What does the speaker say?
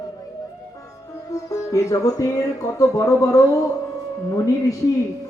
এ জগতের কত বড় বড় মুনি ঋষি।